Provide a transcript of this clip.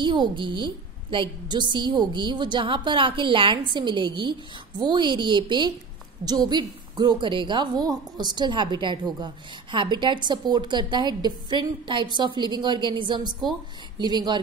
होगी, लाइक जो सी होगी वो जहां पर आके लैंड से मिलेगी वो एरिए पे जो भी ग्रो करेगा वो कोस्टल हैबिटेट होगा। हैबिटेट सपोर्ट करता है different types of living organisms को। लिविंग।